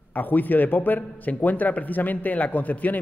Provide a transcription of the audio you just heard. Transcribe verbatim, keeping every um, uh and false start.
A juicio de Popper, se encuentra precisamente en la concepción.